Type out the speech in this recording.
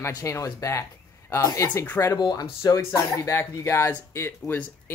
My channel is back. It's incredible. I'm so excited to be back with you guys. It was